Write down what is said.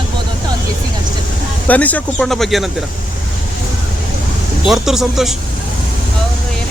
ಆಗ್ಬೋದು ಅಂತ ಒಂದು ಗೆಸ್ಸಿಂಗ್ ಅಷ್ಟೇ. ತನಿಷಾ ಕುಪ್ಪಂಡ ಬಗ್ಗೆ ಏನಂತೀರಾ? ವರ್ತೂರ್ ಸಂತೋಷ್. ಅವರು.